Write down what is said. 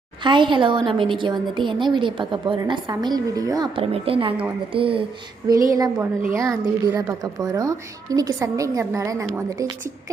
Hi hello, நம்ம இன்றைக்கி வந்துட்டு என்ன வீடியோ பார்க்க போகிறோன்னா சமையல் வீடியோ. அப்புறமேட்டு நாங்கள் வந்துட்டு வெளியெல்லாம் போனோம் இல்லையா, அந்த வீடியோ தான் பார்க்க போகிறோம். இன்றைக்கி சண்டேங்கிறதுனால நாங்கள் வந்துட்டு சிக்கன்.